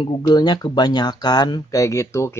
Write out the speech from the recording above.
Google-nya kebanyakan kayak gitu.